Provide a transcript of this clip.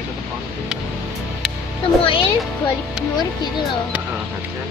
Tetep ono sih. Semuanya balik gitu loh. Heeh, harusnya.